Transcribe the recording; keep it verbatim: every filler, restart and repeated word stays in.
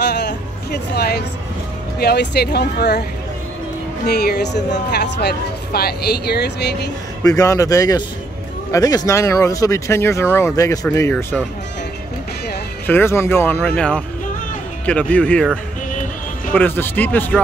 Uh, kids' lives, we always stayed home for New Year's in the past, what, five, eight years maybe? We've gone to Vegas. I think it's nine in a row. This will be ten years in a row in Vegas for New Year's. So, Okay. Yeah. So there's one going right now. Get a view here. But it's the steepest drop.